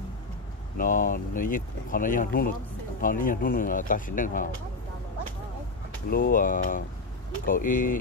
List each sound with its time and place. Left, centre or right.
0.7 s speech: left
6.0 s speech: left